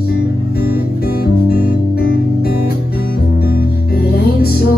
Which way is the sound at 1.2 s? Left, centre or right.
Left.